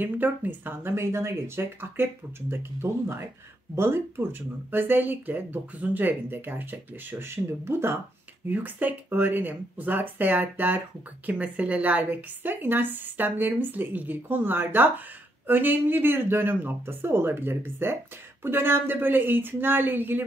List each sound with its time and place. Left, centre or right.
0.0 s speech: right